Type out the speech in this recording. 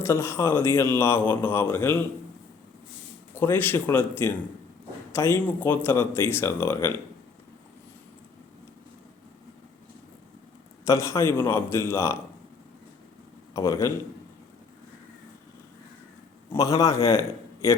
Talha ரலியல்லாஹு அன்ஹு அவர்கள் குறைஷி குலத்தின் தைம் கோத்தரத்தை சேர்ந்தவர்கள். தல்ஹா இப்னு அப்துல்லா அவர்கள் மகனாக.